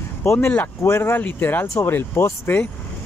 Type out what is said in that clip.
Pone la cuerda literal sobre el poste.